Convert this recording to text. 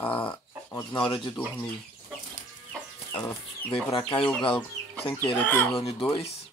Ontem na hora de dormir, ela veio pra cá e o galo sem querer pisou em dois.